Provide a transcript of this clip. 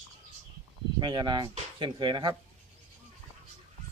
แม่ยานางเช่นเคยนะครับ